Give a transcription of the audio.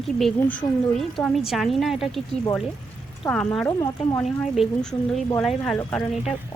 কি বেগুন সুন্দরী, তো আমি জানি না এটাকে কি বলে। তো আমারও মতে মনে হয় বেগুন সুন্দরী বলাই ভালো, কারণ এটা।